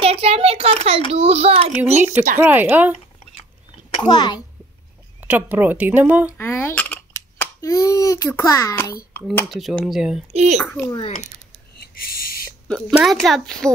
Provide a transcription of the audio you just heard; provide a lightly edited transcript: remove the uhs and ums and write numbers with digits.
You need to cry ah. Cry. Tap rawh tihna maw? I need to cry. Nge chu chu awmzia? Cry. Ma tap.